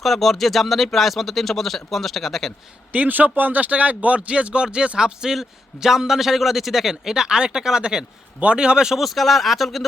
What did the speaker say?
করা gorgeous Jamdani, price মাত্র 350 টাকা। দেখেন 350 টাকায় gorgeous gorgeous half seal Jamdani শাড়িগুলো দিচ্ছি। দেখেন এটা আরেকটা কালার, দেখেন বডি হবে সবুজ কালার, আঁচল কিন্তু।